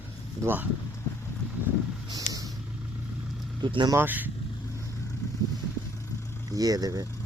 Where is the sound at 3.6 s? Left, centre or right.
Right.